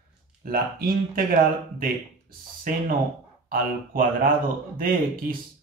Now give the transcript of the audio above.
La integral de seno al cuadrado de x.